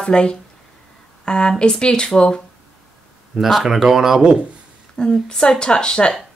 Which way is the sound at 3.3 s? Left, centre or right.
Centre.